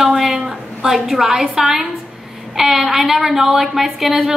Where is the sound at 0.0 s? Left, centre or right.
Centre.